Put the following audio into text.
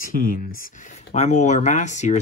My molar mass here is